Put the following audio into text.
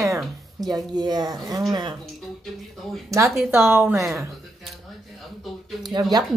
Nè, giờ về ăn nè. Lá tía tô nè, rau dấp.